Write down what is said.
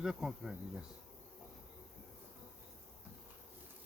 Kontrol edeceğiz.